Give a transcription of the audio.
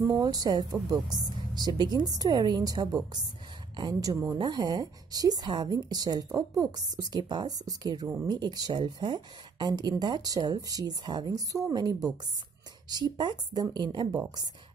Small shelf of books. She begins to arrange her books. And जो मोना है, she is having a shelf of books. उसके पास उसके room में एक shelf है and in that shelf she is having so many books. She packs them in a box.